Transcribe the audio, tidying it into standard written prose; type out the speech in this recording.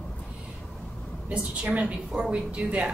Mr. Chairman, before we do that,